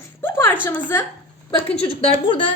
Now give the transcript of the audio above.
Bu parçamızı bakın çocuklar, burada.